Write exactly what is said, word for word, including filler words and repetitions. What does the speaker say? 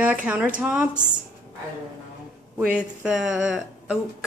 Countertops I don't know. With uh, oak.